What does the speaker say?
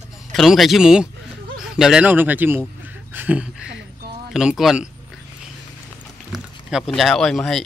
ขนมไข่ขี้หมู แบบใดเนาะ ขนมไข่ขี้หมู ขนมก้อน ขนมก้อน ครับ คุณยายเอาอ้อยมาให้